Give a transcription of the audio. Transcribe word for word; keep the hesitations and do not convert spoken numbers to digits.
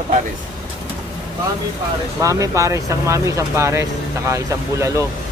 Pares. Mami pares. Mami pares, isang mami, isang pares, saka isang bulalo.